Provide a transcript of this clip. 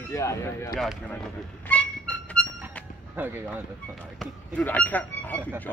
Yeah. Yeah, can I go get Okay, on. Dude, I can't. I have to jump.